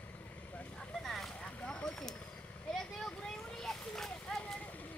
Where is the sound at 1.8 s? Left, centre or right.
Centre.